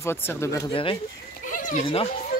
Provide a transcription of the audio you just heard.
هاد Serre de Berbéré من هنا.